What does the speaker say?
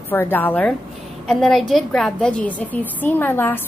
for $1. And then I did grab veggies. If you've seen my last